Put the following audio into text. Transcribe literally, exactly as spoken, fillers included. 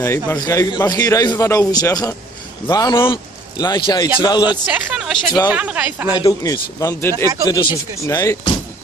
Nee, mag ik, even, mag ik hier even wat over zeggen? Waarom laat jij, terwijl Jij mag wat zeggen als jij terwijl, die camera even Nee, doe ik niet. Want dit, ik, dit Ga ik ook niet is een, nee.